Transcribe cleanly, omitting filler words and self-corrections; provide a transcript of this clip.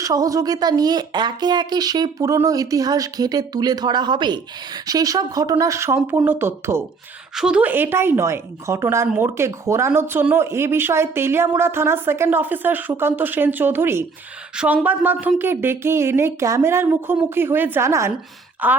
সহযোগিতা নিয়ে একে একে সেই পুরনো ইতিহাস ঘেঁটে তুলে ধরা হবে সেই সব ঘটনার সম্পূর্ণ তথ্য। শুধু এটাই নয়, ঘটনার মোড়কে ঘোরানোর জন্য এ বিষয়ে তেলিয়ামুড়া থানার সেকেন্ড অফিসার সুকান্ত সেন চৌধুরী সংবাদ মাধ্যমকে ডেকে এনে ক্যামেরার মুখোমুখি হয়ে জানান,